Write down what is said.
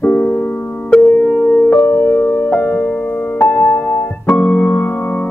(no speech)